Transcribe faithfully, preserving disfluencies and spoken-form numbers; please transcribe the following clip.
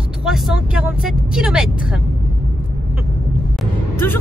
trois cent quarante-sept kilomètres. Toujours.